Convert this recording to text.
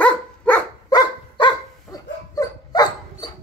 (no speech)